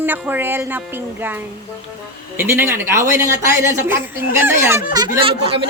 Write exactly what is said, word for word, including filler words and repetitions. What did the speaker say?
Na Corelle na pinggan. Hindi na nga, nag-away na nga tayo dahil sa pangtinggan na yan. Bibilan mo pa kami.